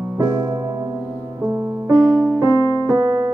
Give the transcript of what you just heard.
(no speech)